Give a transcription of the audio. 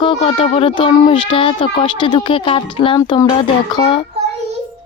কত বড় তরমুজটা, তো কষ্টে দুঃখে কাটলাম, তোমরা দেখো।